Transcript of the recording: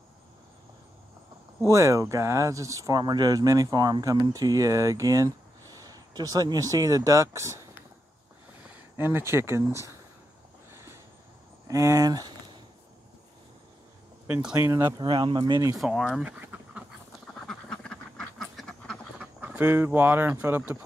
Well, guys, it's Farmer Joe's Mini Farm coming to you again. Just letting you see the ducks and the chickens. And been cleaning up around my mini farm. Food, water, and filled up the